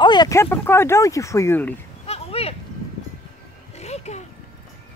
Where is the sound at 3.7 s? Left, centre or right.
Left.